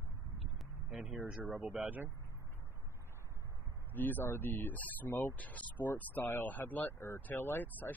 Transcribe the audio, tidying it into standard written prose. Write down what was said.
And here's your Rebel badging. These are the smoked sport style headlight or tail lights, I